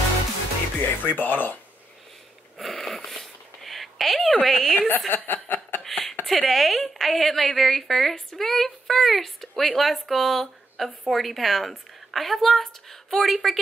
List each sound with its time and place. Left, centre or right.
0.7 s speech: left
2.5 s a sound: centre
4.4 s a woman's voice: centre
4.7 s speech: left
5.9 s a sound: centre
6.2 s a woman's voice: centre